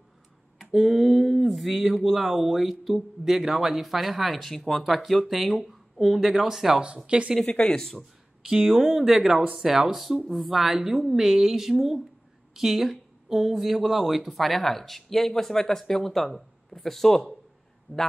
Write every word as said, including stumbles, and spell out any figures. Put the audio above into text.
um vírgula oito degrau ali Fahrenheit, enquanto aqui eu tenho um degrau Celsius. O que que significa isso? Que um degrau Celsius vale o mesmo que um vírgula oito Fahrenheit. E aí você vai estar se perguntando, professor, da